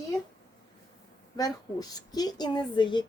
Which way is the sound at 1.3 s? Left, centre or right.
Centre.